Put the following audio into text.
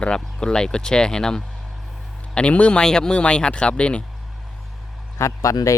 รับกดไลค์กดแชร์ให้นำ อันนี้มือใหม่ครับ มือใหม่หัดขับเด้นี่ หัดปั่นได้